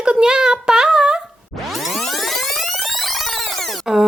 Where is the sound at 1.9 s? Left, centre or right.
Centre.